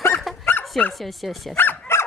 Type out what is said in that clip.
笑笑笑笑笑。